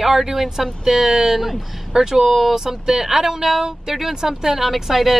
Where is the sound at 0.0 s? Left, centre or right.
Centre.